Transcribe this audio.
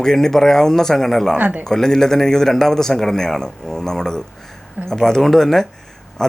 എണ്ണി പറയാവുന്ന സംഘടനകളാണ്. കൊല്ലം ജില്ലയിൽ തന്നെ എനിക്കൊന്ന് രണ്ടാമത്തെ സംഘടനയാണ് നമ്മുടേത്. അപ്പോൾ അതുകൊണ്ട് തന്നെ.